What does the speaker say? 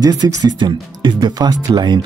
Digestive system is the first line.